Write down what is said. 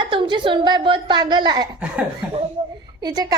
तुमची सुनबाई बहुत पागल आहे. हिचे.